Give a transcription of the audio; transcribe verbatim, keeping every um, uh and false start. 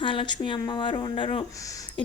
మహాలక్ష్మి అమ్మవారు ఉండరు.